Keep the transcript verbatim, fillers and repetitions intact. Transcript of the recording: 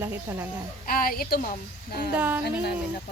Laki talaga. Ah, ito ma'am. Na, Ang dami. Ano namin na.